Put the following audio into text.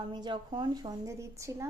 আমি যখন সন্ধে দিচ্ছিলাম।